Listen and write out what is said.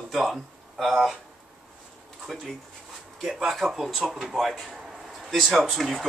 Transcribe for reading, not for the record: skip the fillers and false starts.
Done. Quickly get back up on top of the bike. This helps when you've got